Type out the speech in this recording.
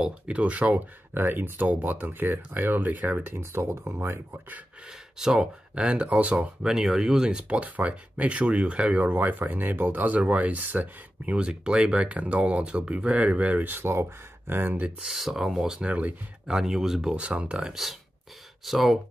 It will show install button here. I already have it installed on my watch. So, and also when you are using Spotify, make sure you have your Wi-Fi enabled, otherwise music playback and downloads will be very, very slow, and it's almost nearly unusable sometimes. So